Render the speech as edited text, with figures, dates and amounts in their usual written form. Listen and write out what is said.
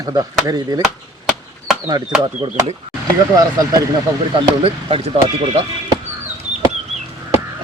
അതാ ഇതേ രീതിയിൽ ഒന്ന് അടിച്ച് താത്തി കൊടുക്കുന്നുണ്ട്. ഇതൊക്കെ വേറെ സ്ഥലത്തായിരിക്കണം. അപ്പോൾ നമുക്കൊരു കല്ലുകൊണ്ട് അടിച്ച് താത്തി കൊടുക്കാം.